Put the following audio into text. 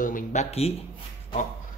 Mình 3 kg. Đó.